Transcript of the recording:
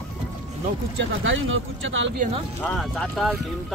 नौकुचिया ताल दाजू, नौकुचिया ताल भी है ना? हाँ, सात ताल, भीम।